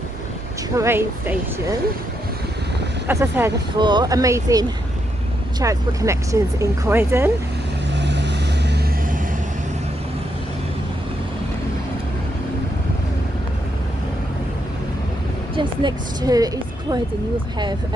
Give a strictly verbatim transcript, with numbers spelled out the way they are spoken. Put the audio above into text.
Train station. As I said before, amazing transport connections in Croydon. Just next to East Croydon you will have